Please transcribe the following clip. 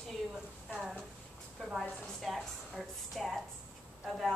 To provide some stats about.